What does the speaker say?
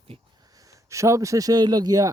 কি। সব শেষে অইলো গিয়া।